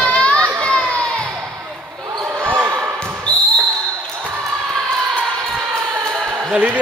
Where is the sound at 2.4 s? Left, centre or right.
Right.